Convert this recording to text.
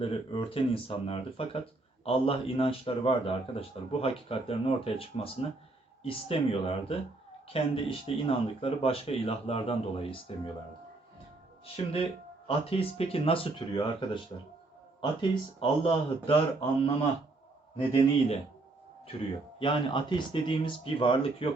Örten insanlardı. Fakat Allah inançları vardı arkadaşlar. Bu hakikatlerin ortaya çıkmasını istemiyorlardı. Kendi işte inandıkları başka ilahlardan dolayı istemiyorlardı. Şimdi ateist peki nasıl türüyor arkadaşlar? Ateist Allah'ı dar anlama nedeniyle türüyor. Yani ateist dediğimiz bir varlık yok.